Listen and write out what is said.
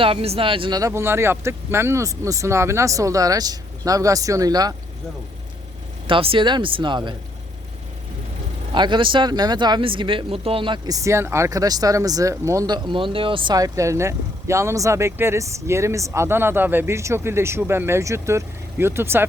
Abimizin aracına da bunları yaptık. Memnun musun abi? Nasıl oldu araç? Navigasyonuyla. Güzel oldu. Tavsiye eder misin abi? Arkadaşlar, Mehmet abimiz gibi mutlu olmak isteyen arkadaşlarımızı, Mondeo sahiplerini yanımıza bekleriz. Yerimiz Adana'da ve birçok ilde şube mevcuttur. YouTube sayfamızı